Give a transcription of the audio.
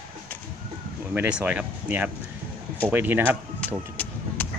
ไม่ได้ซอยครับนี่ครับ โขลกไปอีกทีนะครับโขลก